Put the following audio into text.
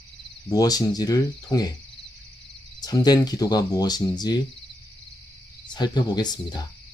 무엇인지를 통해 참된 기도가 무엇인지 살펴보겠습니다.